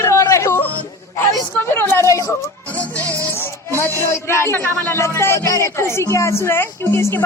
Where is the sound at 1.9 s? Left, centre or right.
Left.